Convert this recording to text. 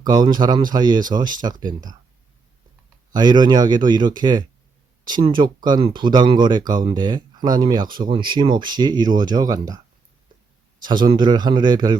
가까운 사람 사이에서 시작된다. 아이러니하게도 이렇게 친족 간 부당거래 가운데 하나님의 약속은 쉼없이 이루어져 간다. 자손들을 하늘의 별.